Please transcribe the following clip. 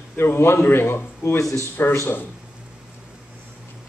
They're wondering, who is this person?